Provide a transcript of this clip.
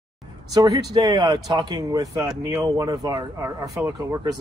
So we're here today talking with Neil, one of our fellow coworkers.